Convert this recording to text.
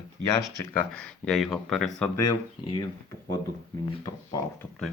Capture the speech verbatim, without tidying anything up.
ящика, я його пересадив, і він, походу, мені пропав. Тобто